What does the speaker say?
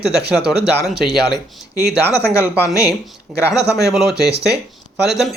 దక్షిణతోటి దానం చెయ్యాలి. ఈ దాన సంకల్పాన్ని గ్రహణ సమయంలో చేస్తే ఫలితం.